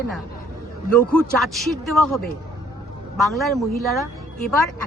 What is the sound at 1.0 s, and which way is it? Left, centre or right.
Speech, centre.